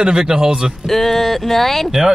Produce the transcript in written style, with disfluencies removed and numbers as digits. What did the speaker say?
Den Weg nach Hause? Nein. Ja,